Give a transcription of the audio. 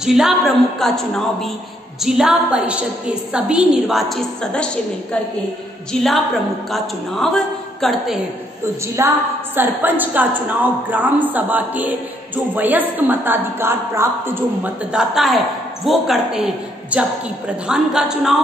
जिला प्रमुख का चुनाव भी जिला परिषद के सभी निर्वाचित सदस्य मिलकर के जिला प्रमुख का चुनाव करते हैं। तो जिला सरपंच का चुनाव ग्राम सभा के जो वयस्क मताधिकार प्राप्त जो मतदाता है वो करते हैं, जबकि प्रधान का चुनाव।